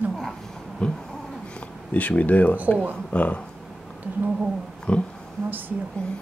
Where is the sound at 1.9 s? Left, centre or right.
Left.